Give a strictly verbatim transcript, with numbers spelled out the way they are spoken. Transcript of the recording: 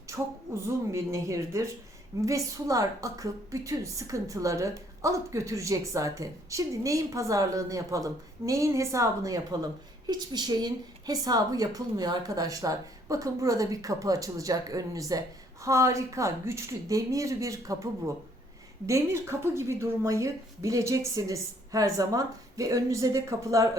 Çok uzun bir nehirdir ve sular akıp bütün sıkıntıları alıp götürecek zaten. Şimdi neyin pazarlığını yapalım, neyin hesabını yapalım? Hiçbir şeyin hesabı yapılmıyor arkadaşlar. Bakın burada bir kapı açılacak önünüze. Harika, güçlü, demir bir kapı bu. Demir kapı gibi durmayı bileceksiniz her zaman ve önünüze de kapılar